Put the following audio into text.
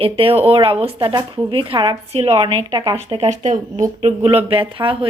এতেও ওর অবস্থাটা খুবই খারাপ ছিল, অনেকটা কাশতে কাশতে বুকটুকগুলো ব্যথা হয়ে।